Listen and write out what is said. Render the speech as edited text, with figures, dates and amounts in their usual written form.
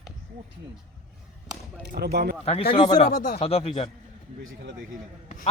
আরো বামে। Kagiso Rabada, south আফ্রিকার। বেশি খেলা দেখি না।